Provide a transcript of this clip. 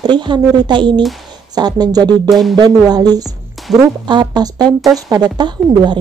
Tri Hanurita ini saat menjadi dandan wali Grup A Pas Pampers pada tahun